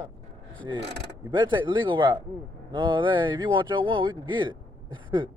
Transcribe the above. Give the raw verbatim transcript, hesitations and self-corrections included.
Shit. You better take the legal route. Mm. No, what I'm saying? If you want your one, we can get it.